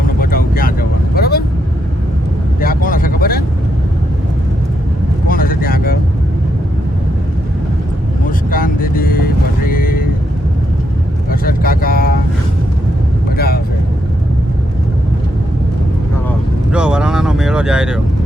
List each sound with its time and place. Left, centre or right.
0.2 s vehicle: left
2.6 s vehicle: left
5.3 s vehicle: left
8.4 s vehicle: left
11.3 s vehicle: left
13.3 s vehicle: left
16.7 s vehicle: centre